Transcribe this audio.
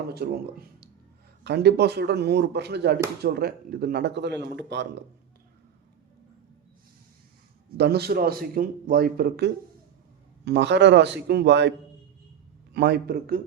ஆரம்பிச்சிருவாங்க. கண்டிப்பாக சொல்கிறேன், 100% அடித்து சொல்கிறேன். இது நடக்குதோ இல்லை மட்டும் பாருங்கள். தனுசு ராசிக்கும் வாய்ப்பு இருக்குது, மகர ராசிக்கும் வாய்ப்பு இருக்குது.